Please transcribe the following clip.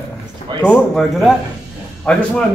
Cool, want to do that? I just want to.